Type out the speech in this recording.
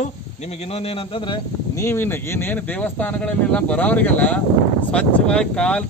ನಿಮಗೆ ಇನ್ನೊಂದೇನಂತಂದ್ರೆ, ನೀವಿನ್ನು ಏನೇನು ದೇವಸ್ಥಾನಗಳಲ್ಲೆಲ್ಲ ಬರೋರಿಗೆಲ್ಲ ಸ್ವಚ್ಛವಾಗಿ ಕಾಲ್.